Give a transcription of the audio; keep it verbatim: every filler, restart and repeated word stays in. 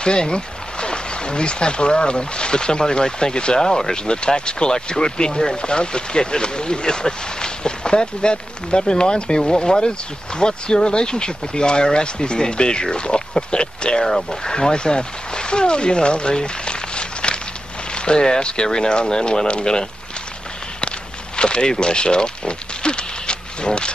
Thing, at least temporarily. But somebody might think it's ours, and the tax collector would be here and confiscate it immediately. That that that reminds me. What, what is what's your relationship with the I R S these days? Miserable. Terrible. Why is that? Well, you know, they they ask every now and then when I'm gonna behave myself. And